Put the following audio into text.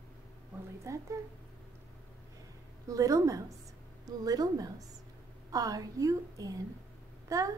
We'll leave that there. Little mouse, little mouse, are you in the